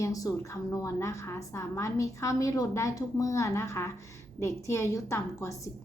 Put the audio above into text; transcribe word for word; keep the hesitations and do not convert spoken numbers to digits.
ยงสูตรคำนวณนะคะ สามารถมีเข้ามีหลุดได้ทุกเมื่อนะคะ เด็กที่อายุต่ำกว่า